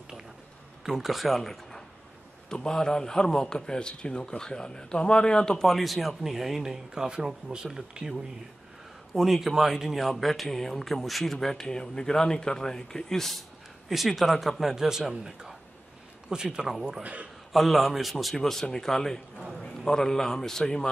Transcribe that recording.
कि उनका ख्याल रखना। तो बहरहाल हर मौके पे ऐसी चीज़ों का ख्याल है। तो हमारे यहाँ तो पॉलिसियाँ अपनी हैं ही नहीं, काफिरों की मुसल्लत की हुई हैं, उन्हीं के माहिरीन यहाँ बैठे हैं, उनके मुशीर बैठे हैं, वो निगरानी कर रहे हैं कि इसी तरह करना है जैसे हमने कहा, उसी तरह हो रहा है। अल्लाह हमें इस मुसीबत से निकाले और अल्लाह हमें सही।